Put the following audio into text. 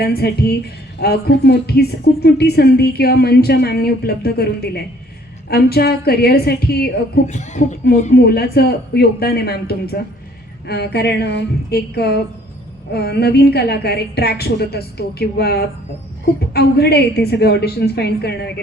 साठी खूप मोठी संधी किंवा मंच मॅमनी उपलब्ध करून दिला आहे. आमच्या करिअरसाठी खूप खूप मोलाचं योगदान आहे मॅम तुमचं, कारण एक नवीन कलाकार एक ट्रॅक शोधत असतो किंवा खूप अवघड आहे इथे सगळे ऑडिशन्स फाइंड करणं वगैरे.